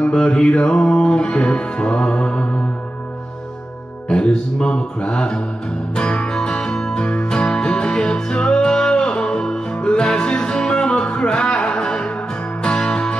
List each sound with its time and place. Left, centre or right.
0.0 s music: left
4.1 s music: left
7.0 s music: left